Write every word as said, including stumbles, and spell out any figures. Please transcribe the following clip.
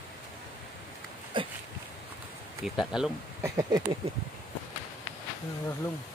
Kita kalong. Long.